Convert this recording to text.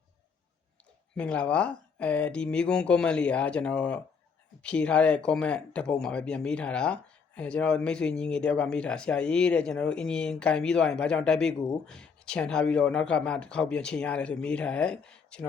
မင်္ဂလာပါ။အဲဒီမေးခွန်း comment လေးကကျွန်တော်ဖြေထားတဲ့ comment တစ်ပုဒ်မှာပဲပြန်မေးထားတာ။ကျွန်တော်မိတ်ဆွေညီငယ်တယောက်ကမေးထားဆရာကြီးတဲ့ကျွန်တော်တို့အင်ဂျင်ကိုင်ပြီးသွားရင်ဘာကြောင့်တိုက်ပိတ်ကိုချန်ထားပြီးတော့နောက်တစ်ခါမှတစ်ခေါက်ပြန်ချိန်ရတယ်ဆိုမေးထားတယ်ကျွန်တော်။